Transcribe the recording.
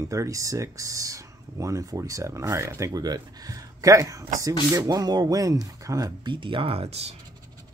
36, 1 and 47. All right, I think we're good. Okay, let's see if we can get one more win. Kind of beat the odds.